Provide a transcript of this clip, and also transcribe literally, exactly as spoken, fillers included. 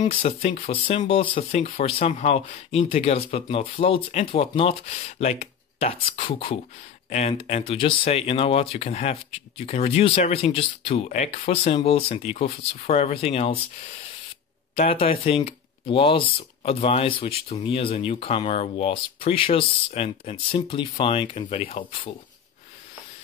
A thing for symbols, a thing for somehow integers but not floats and whatnot. Like, that's cuckoo. And, and to just say, you know what, you can have, you can reduce everything just to eq for symbols and equal for, for everything else. That, I think, was advice which to me as a newcomer was precious and, and simplifying and very helpful.